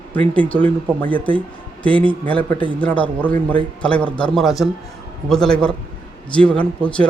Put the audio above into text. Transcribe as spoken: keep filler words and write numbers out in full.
Printing தொழில்நுட்ப மையத்தை தேனி மேலப்பேட்டை இந்து நாடார் உறவின் முறை தலைவர் தர்மராஜன், உபதலைவர் ஜீவகன், பொதுச்செயலாளர்.